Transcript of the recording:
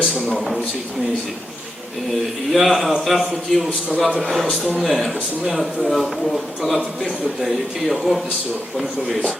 Написано у цій книзі. І я так хотів сказати про основне. Основне показати тих людей, які є гордістю Паниховиці.